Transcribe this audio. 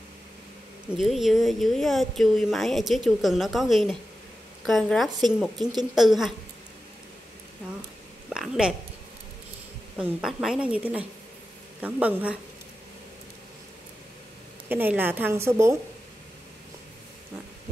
Dưới chui máy, dưới chui cần nó có ghi này, Congrats sinh 1994 ha. Đó, bản đẹp. Phần bát máy nó như thế này, gắn bần ha. Cái này là thăng số 4. Đó.